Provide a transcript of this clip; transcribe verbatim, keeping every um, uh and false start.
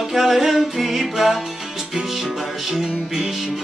Callahan píobaire, is bhí sé mar sin, bhí sé.